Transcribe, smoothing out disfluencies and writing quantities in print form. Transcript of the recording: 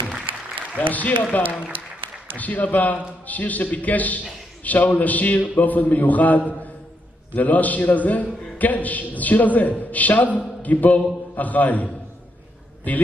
והשיר הבא, שיר שביקש שאול לשיר באופן מיוחד, זה לא השיר הזה? כן, השיר הזה, שב גיבור החיל.